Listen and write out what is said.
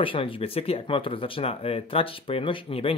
Określonej liczbie cykli akumulator zaczyna tracić pojemność i nie będzie.